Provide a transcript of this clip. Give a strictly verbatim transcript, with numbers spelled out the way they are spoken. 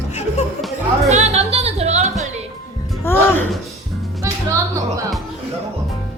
자, 남자는 들어가라 빨리. 아. 빨리 들어갔나 오빠야.